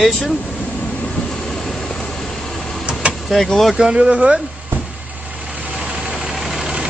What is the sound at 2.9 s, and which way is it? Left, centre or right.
Vehicle, centre.